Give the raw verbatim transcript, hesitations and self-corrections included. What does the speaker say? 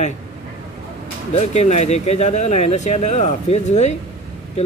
Đỡ kim này thì cái giá đỡ này nó sẽ đỡ ở phía dưới.